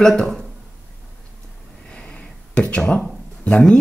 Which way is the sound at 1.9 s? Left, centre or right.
Centre.